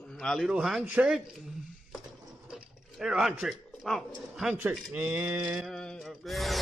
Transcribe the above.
A little handshake. Little handshake. Oh, handshake. Yeah, okay.